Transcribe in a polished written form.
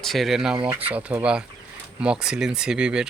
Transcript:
হচ্ছে রেনামক্স অথবা মক্সিলিন সিবিবেট।